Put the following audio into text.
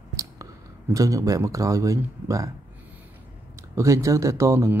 អញ្ចឹងយើង back មកក្រោយវិញបាទ។ OK អញ្ចឹងតើតនឹង